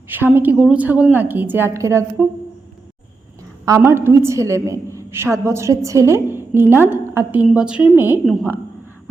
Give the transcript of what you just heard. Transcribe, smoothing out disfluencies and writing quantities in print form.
স্বামী কি গরু ছাগল নাকি যে আটকে রাখবো? আমার দুই ছেলে মেয়ে, 7 বছরের ছেলে নিনাদ আর 3 বছরের মেয়ে নুহা।